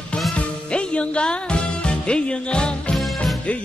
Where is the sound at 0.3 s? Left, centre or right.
Left.